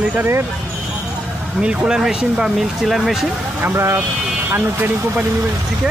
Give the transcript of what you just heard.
লিটারের milk cooler machine বা milk chiller machine আমরা আন্নু trading company limited থেকে।